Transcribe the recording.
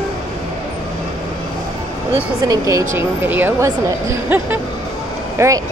Well, this was an engaging video, wasn't it? All right.